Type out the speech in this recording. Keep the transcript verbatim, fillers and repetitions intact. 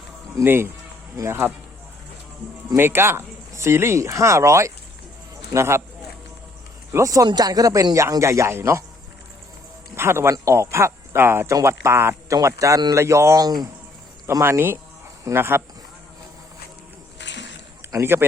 นี่นะครับ เมกาซีรีส์ห้าร้อย นะครับ รถโซนจันทร์ก็จะเป็นยางใหญ่ ๆ เนาะ ภาคตะวันออกภาคอ่าจังหวัดตราด จังหวัดจันทร์ระยอง ประมาณนี้นะครับ อันนี้ก็เป็น